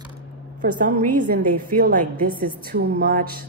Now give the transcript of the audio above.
For some reason, they feel like this is too much.